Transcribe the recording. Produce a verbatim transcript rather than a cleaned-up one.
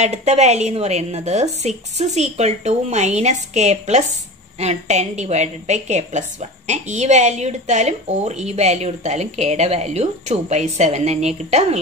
അടുത്ത വാല്യൂ എന്ന് പറയുന്നത് six is equal to minus k plus ten divided by k plus one. ഈ value എടുത്താലും ഓർ ഈ വാല്യൂ എടുത്താലും കെയുടെ value to by seven തന്നെ കിട്ടുക.